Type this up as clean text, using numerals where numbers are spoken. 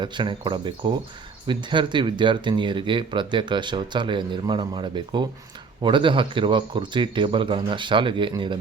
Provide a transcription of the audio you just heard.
ರಕ್ಷಣೆ ಕೊಡಬೇಕು. ವಿದ್ಯಾರ್ಥಿ ವಿದ್ಯಾರ್ಥಿನಿಯರಿಗೆ ಪ್ರತ್ಯೇಕ ಶೌಚಾಲಯ ನಿರ್ಮಾಣ ಮಾಡಬೇಕು. ಒಡೆದು ಹಾಕಿರುವ ಕುರ್ಚಿ, ಟೇಬಲ್ಗಳನ್ನು ಶಾಲೆಗೆ ನೀಡಬೇಕು.